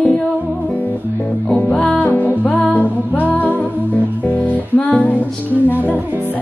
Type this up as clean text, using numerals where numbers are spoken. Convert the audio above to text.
Oba, oba, oba, mais que nada.